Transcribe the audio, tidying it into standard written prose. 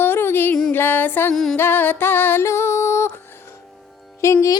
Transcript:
గిండ్ల సంగాతాలు. ఎంగిలి.